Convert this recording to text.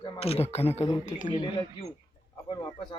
धक्का नका देऊ. गेलेला जीव आपण वापस.